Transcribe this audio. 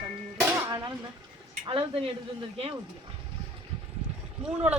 தண்ணி விடும். அதனால் இந்த அளவு தண்ணி எடுத்துகிட்டு வந்திருக்கேன், ஊற்றிக்கலாம். 3.